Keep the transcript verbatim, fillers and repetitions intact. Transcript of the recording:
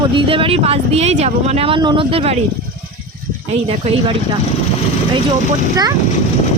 দিদিদের বাড়ির পাশ দিয়েই যাবো, মানে আমার ননদদের বাড়ির। এই দেখো এই বাড়িটা, এই যে ওপরটা।